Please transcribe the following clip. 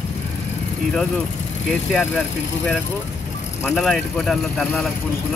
ఈరోజు కేసీఆర్ గారి పిలుపు మేరకు మండల హెడ్ క్వార్టర్లో ధర్నాలకు పూనుకున్నాం.